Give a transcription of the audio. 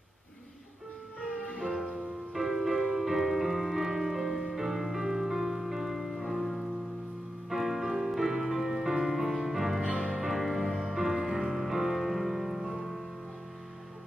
(no speech)